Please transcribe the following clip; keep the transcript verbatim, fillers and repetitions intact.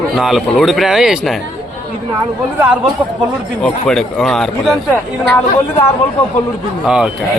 నాలుగు పళ్ళు ఉడిపినా చేసినా? ఇది నాలుగు పళ్ళు, ఇది ఆరు పళ్ళు, ఒక పళ్ళు ఉడిపింది. ఒక పడి ఆరు పళ్ళు. ఇదంతే, ఇది నాలుగు పళ్ళు, ఇది ఆరు పళ్ళు, ఒక పళ్ళు ఉడిపింది. ఓకే.